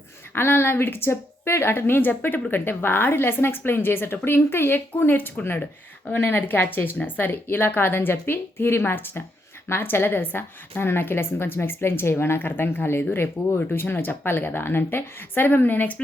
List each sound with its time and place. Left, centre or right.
0.3 s a woman's voice: left